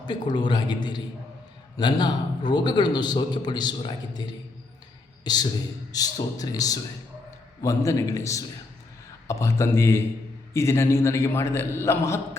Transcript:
ಅಪ್ಪಿಕೊಳ್ಳುವವರಾಗಿದ್ದೀರಿ, ನನ್ನ ರೋಗಗಳನ್ನು ಸೌಖ್ಯಪಡಿಸುವವರಾಗಿದ್ದೀರಿ. ಯೇಸುವೆ ಸ್ತೋತ್ರ, ಯೇಸುವೆ ವಂದನೆಗಳು ಯೇಸುವೆ. ಅಪ್ಪ ತಂದೆಯೇ, ಈ ದಿನ ನೀವು ನನಗೆ ಮಾಡಿದ ಎಲ್ಲ ಮಹತ್.